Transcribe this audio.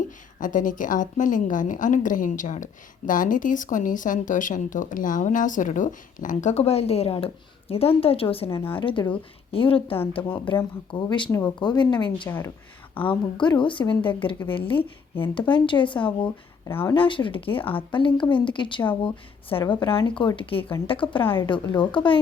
అతనికి ఆత్మలింగాన్ని అనుగ్రహించాడు. దాన్ని తీసుకొని సంతోషంతో రావణాసురుడు లంకకు బయలుదేరాడు. ఇదంతా చూసిన నారదుడు ఈ వృత్తాంతము బ్రహ్మకు విష్ణువుకు విన్నవించారు. ఆ ముగ్గురు శివుని దగ్గరికి వెళ్ళి, ఎంత పని చేశావు? రావణాసురుడికి ఆత్మలింగం ఎందుకు ఇచ్చావు? సర్వప్రాణికోటికి కంటకప్రాయుడు, లోకభయం.